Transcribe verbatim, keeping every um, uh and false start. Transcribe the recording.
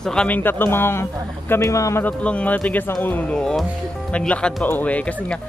So kaming tatlong mga kaming mga matatlong matitigas ang ulo, naglakad pa uwi kasi nga.